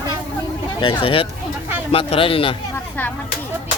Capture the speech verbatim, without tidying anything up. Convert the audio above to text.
แกงใส่เห็ด มัดเท่าไรนี่นะ มัดสามพันกีบ.